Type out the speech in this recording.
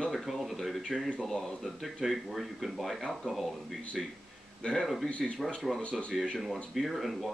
Another call today to change the laws that dictate where you can buy alcohol in BC. The head of BC's Restaurant Association wants beer and wine.